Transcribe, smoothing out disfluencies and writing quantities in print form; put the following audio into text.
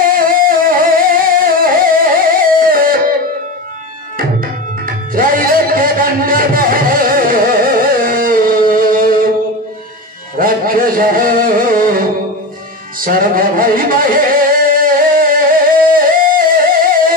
त्रैलोक्य गंधर्व राक्षस सर्वभयमहे।